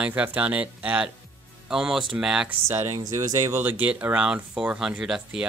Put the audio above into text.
Minecraft on it at almost max settings. It was able to get around 400 FPS.